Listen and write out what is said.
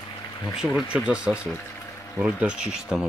Вообще вроде что-то засасывает. Вроде даже чище становится.